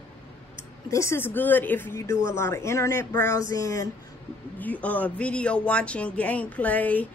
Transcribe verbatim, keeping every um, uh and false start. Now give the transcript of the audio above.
This is good if you do a lot of internet browsing, you, uh, video watching, gameplay.